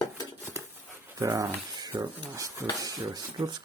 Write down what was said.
Так, що у нас тут щось тут.